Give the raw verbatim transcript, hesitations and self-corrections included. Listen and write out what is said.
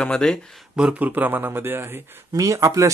मध्ये भरपूर प्रमाणामध्ये आहे. मी आपल्या.